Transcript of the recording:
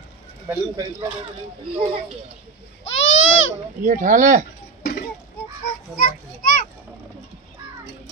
Balloon खरीद लो, balloon खरीद लो। ये ठा ले।